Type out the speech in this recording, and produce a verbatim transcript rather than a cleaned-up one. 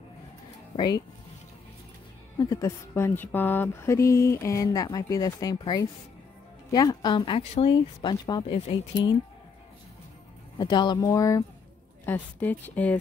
Right? Look at the SpongeBob hoodie, and that might be the same price. Yeah, um, actually, SpongeBob is eighteen. A dollar more. A Stitch is